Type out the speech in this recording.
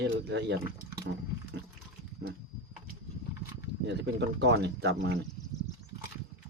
ละเอียด เนี่ยที่เป็นก้อนๆเนี่ยจับมาเนี่ย